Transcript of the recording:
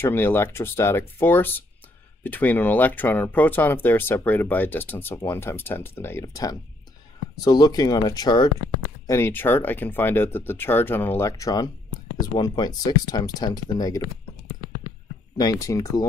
Determine the electrostatic force between an electron and a proton if they are separated by a distance of 1 times 10 to the negative 10. So looking on a chart, any chart, I can find out that the charge on an electron is 1.6 times 10 to the negative 19 coulombs.